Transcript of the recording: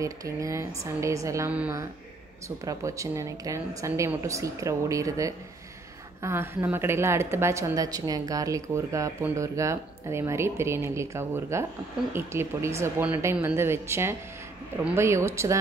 இருக்கீங்க? சண்டேஸ் எல்லாம் சூப்பராக போச்சுன்னு நினைக்கிறேன். சண்டே மட்டும் சீக்கிரம் ஓடிடுது. நம்ம கடையில் அடுத்த பேட்ச் வந்தாச்சுங்க. கார்லிக் ஊறுகாய், பூண்டு ஊறுகாய், அதே மாதிரி பெரிய நெல்லிக்காய் ஊறுகாய், அப்புறம் இட்லி பொடி. ஸோ போன டைம் வந்து வச்சேன், ரொம்ப யோசிச்சு தான்.